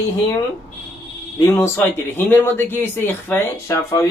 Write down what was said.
বিমুসাইতির, হিমের মধ্যে কি হইছে? ইখফায়ে শাফাউই।